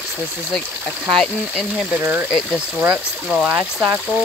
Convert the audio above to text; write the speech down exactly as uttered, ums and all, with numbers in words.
This is a, a chitin inhibitor. It disrupts the life cycle.